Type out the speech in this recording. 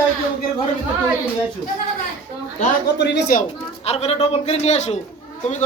ঘরের ভিতর নিয়ে আসো। হ্যাঁ, কত নিয়ে আর করে ডবল করে নিয়ে আসো তুমি।